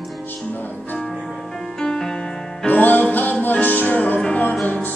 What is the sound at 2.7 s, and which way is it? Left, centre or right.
Music, left.